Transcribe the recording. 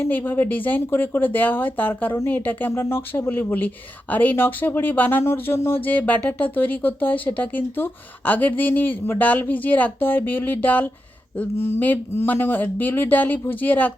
এইভাবে ডিজাইন করে করে দেওয়া হয়, তার কারণে এটাকে আমরা নকশা বলি বলি। আর এই নকশা বড়ি বানানোর জন্য যে ব্যাটারটা তৈরি করতে হয় সেটা কিন্তু আগের দিনই ডাল ভিজিয়ে রাখতে হয়। বিউলির ডাল মানে বিউলির ডালই ভিজিয়ে রাখতে।